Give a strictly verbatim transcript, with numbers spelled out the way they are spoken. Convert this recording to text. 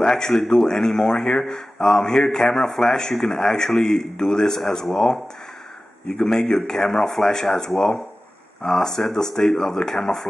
Actually do any more here. Um, here, camera flash, you can actually do this as well. You can make your camera flash as well. Uh, set the state of the camera flash.